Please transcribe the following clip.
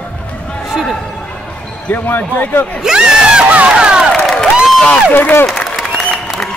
Shoot it. Get one, Jacob. Yeah! Good job, Jacob.